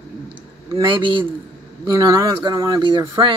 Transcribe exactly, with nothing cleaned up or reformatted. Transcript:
Maybe, you know, no one's gonna wanna be their friend.